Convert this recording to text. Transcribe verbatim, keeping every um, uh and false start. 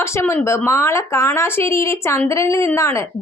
വർഷം മുൻപ് മാള കാണാശ്ശേരിയിലെ ചന്ദ്രനിൽ നിന്നാണ്.